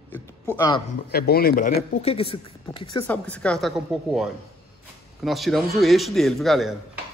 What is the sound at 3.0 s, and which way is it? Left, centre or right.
A man's voice, centre.